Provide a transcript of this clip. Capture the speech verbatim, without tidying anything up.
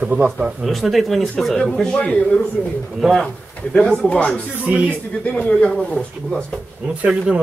Будь ласка. Ви ж не даєте мені сказати. Що, йде блокування, я не розумію. Да, іде блокування. Я запрошую всіх журналістів від імені Олега Лавровського, будь ласка. Ну, ця людина.